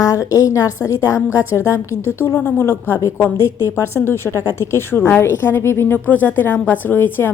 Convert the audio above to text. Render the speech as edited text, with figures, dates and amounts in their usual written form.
আর এই নার্সারিতে আম গাছের দাম কিন্তু তুলনামূলকভাবে কম, দেখতেই পারছেন 200 টাকা থেকে শুরু। আর এখানে বিভিন্ন প্রজাতির আম গাছ রয়েছে।